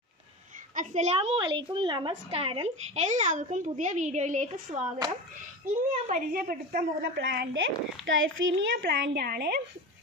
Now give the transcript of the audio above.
അസ്സലാമു അലൈക്കും, നമസ്കാരം. എല്ലാവർക്കും പുതിയ വീഡിയോയിലേക്ക് സ്വാഗതം. ഇന്ന് ഞാൻ പരിചയപ്പെടുത്താൻ പോകുന്ന പ്ലാന്റ് കൈഫീമിയ പ്ലാന്റ് ആണ്.